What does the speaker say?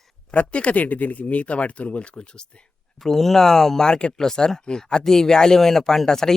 ప్రత్యేకత ఏంటి దీనికి మిగతా వాటితో పోల్చుకొని చూస్తే? ఇప్పుడు ఉన్న మార్కెట్లో సార్ అతి వాల్యూ అయిన పంట సార్.